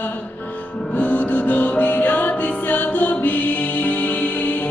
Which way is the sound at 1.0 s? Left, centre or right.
Left.